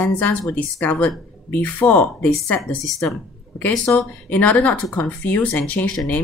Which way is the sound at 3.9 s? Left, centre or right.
Left.